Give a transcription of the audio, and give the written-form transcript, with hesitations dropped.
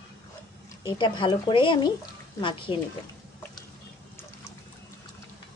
এটা ভালো করেই আমি মাখিয়ে নেব।